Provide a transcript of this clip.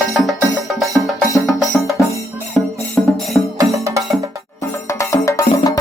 (no speech)